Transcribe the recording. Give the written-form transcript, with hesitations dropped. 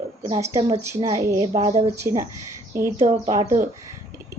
నష్టం వచ్చినా, ఏ బాధ వచ్చినా నీతో పాటు.